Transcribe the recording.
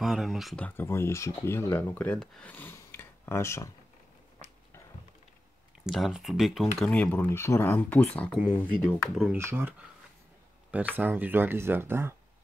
Afară, nu știu dacă voi ieși cu el, dar nu cred. Așa. Dar subiectul încă nu e brunișor. Am pus acum un video cu brunișor. Sper să am vizualizări, da?